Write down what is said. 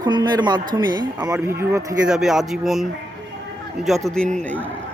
এর মাধ্যমে আমার ভিডিওটা থেকে যাবে আজীবন, যতদিন এই।